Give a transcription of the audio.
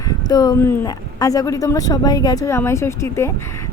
তো আশা করি তোমরা সবাই গেছো জামাই ষষ্ঠীতে।